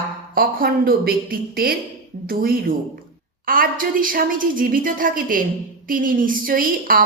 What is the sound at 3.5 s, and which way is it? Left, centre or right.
A woman's voice, right.